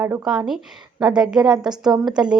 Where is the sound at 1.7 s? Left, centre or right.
Centre.